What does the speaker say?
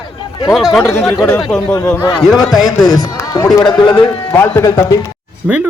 Quarter century, quarter, போதும் போதும் போதும் போதும். 25 முடிவடைந்துள்ளது. வாழ்த்துக்கள் தம்பி. மீண்டும்.